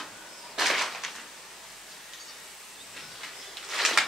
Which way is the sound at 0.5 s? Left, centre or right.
Centre.